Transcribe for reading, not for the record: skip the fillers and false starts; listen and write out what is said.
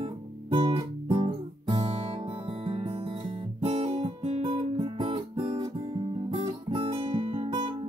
(no speech)